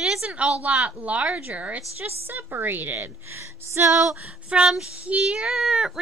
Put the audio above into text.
It isn't a lot larger, it's just separated. So from here,